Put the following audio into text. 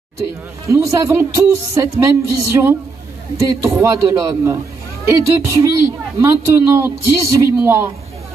Nous avons tous cette même vision des droits de l'homme. Et depuis maintenant 18 mois,